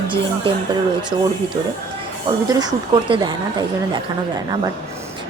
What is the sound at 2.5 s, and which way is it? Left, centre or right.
Speech, centre.